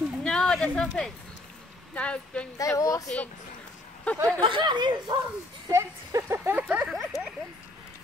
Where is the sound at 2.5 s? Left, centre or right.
Left.